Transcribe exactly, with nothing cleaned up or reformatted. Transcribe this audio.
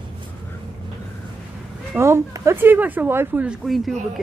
Um, let's see if I survive through this green tube again.